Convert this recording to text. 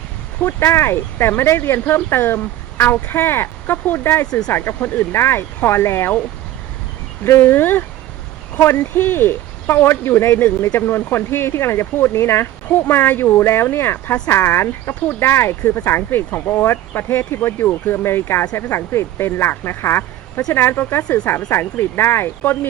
พูดได้แต่ไม่ได้เรียนเพิ่มเติม เอาแค่ก็พูดได้สื่อสารกับคนอื่นได้พอแล้ว หรือ คนที่ป้าโอ๊ตอยู่ในหนึ่งในจำนวนคนที่กำลังจะพูดนี้นะพูดมาอยู่แล้วเนี่ยภาษาก็พูดได้คือภาษาอังกฤษของป้าโอ๊ตประเทศที่โอ๊ตอยู่คืออเมริกาใช้ภาษาอังกฤษเป็นหลักนะคะ เพราะฉะนั้นโอ๊ตก็สื่อสารภาษาอังกฤษได้โอ๊ตมี